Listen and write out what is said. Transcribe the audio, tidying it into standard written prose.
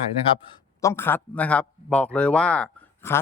นะครับ ต้องคัดนะครับ บอกเลยว่าคัด